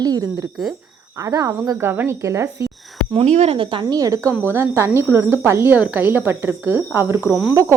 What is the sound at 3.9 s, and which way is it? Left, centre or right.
Speech, right.